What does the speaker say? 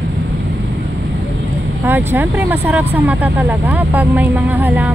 At syempre masarap sa mata talaga pag may mga halaman.